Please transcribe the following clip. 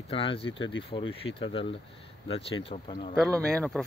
Transito e di fuoriuscita dal centro panorama. Perlomeno.